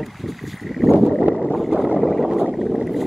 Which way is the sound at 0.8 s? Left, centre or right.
Centre.